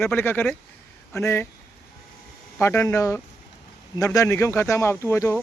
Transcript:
નગરપાલિકા કરે અને પાટણ નર્મદા નિગમ ખાતામાં આવતું હોય તો.